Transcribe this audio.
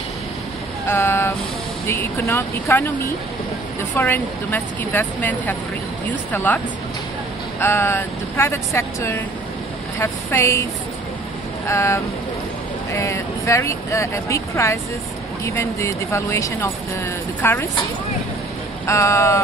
The economy, the foreign domestic investment have reduced a lot. The private sector have faced a big crisis given the devaluation of the currency.